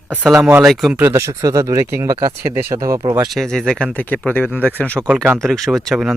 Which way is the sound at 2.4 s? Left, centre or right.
Right.